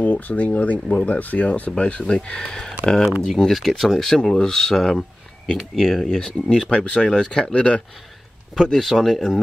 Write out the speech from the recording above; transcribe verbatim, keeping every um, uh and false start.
Warts and thing, I think, well, that's the answer basically. Um, you can just get something as simple as um, you, you know, your newspaper cellulose cat litter, put this on it, and